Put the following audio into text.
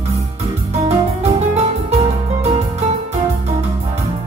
(no speech)